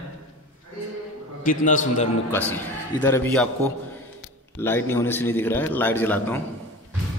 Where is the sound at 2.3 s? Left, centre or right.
Centre.